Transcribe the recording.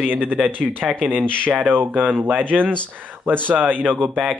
Into the Dead 2, Tekken, and Shadowgun Legends. Let's go back.